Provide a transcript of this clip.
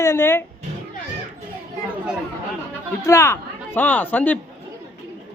ఏంది? ఇట్రా సందీప్.